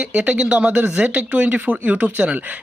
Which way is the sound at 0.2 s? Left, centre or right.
Right.